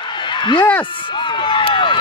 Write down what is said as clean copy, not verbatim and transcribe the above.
Yes!